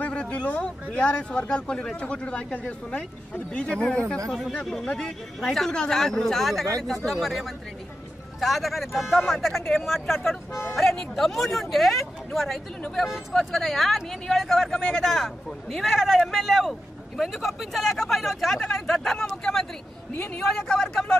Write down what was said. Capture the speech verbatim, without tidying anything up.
అభివృద్ధిలో బీఆర్ఎస్ వర్గాలు కొన్ని రెచ్చగొట్టుడు వ్యాఖ్యలు చేస్తున్నాయి. అది బీజేపీ వెనకేసుకొస్తుంది. అక్కడ ఉన్నది రైతులు కాదు. చాతగాని దద్దమ్మ రేవంత్ రెడ్డి, చాతగాని దద్దమ్మ. అంతకంటే ఏం మాట్లాడతాడు? అరే నీకు దమ్ముంటే నువ్వు ఆ రైతులు నువ్వే ఒప్పించుకోవచ్చు కదా. నీ నియోజకవర్గమే కదా, నీవే కదా ఎమ్మెల్యేవు, ఎందుకు ఒప్పించలేకపోయినావు? చేతగాని దద్దమ్మ ముఖ్యమంత్రి నీ నియోజకవర్గంలో.